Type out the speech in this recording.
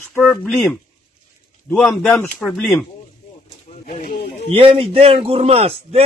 Shpërblim. Duam dëmshpërblim. Jemi deri në Gurmas.